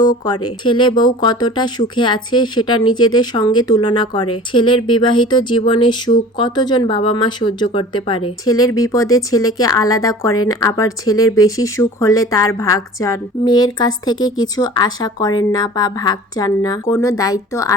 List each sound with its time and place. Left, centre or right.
0.4 s a woman's voice: centre